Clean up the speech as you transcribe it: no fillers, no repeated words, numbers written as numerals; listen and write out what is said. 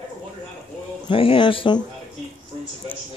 Hey, handsome.